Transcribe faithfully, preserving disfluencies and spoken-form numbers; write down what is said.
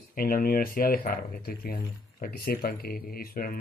En la Universidad de Harvard estoy estudiando, para que sepan que eso era.